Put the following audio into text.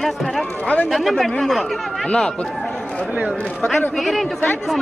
దండం పెడతాను. అన్నా. ఆయన పేరేంటో కనుక్కో.